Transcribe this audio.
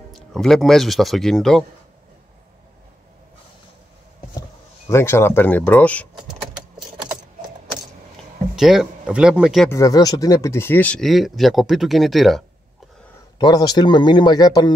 Βλέπουμε έσβησε το αυτοκίνητο. Δεν ξαναπαίρνει εμπρός. Και βλέπουμε και επιβεβαίωση ότι είναι επιτυχής η διακοπή του κινητήρα. Τώρα θα στείλουμε μήνυμα για